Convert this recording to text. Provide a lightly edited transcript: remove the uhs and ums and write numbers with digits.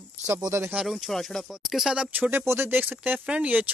सब पौधा दिखा रहा हूँ, छोटा छोटा पौधा। इसके साथ आप छोटे पौधे देख सकते हैं फ्रेंड, ये।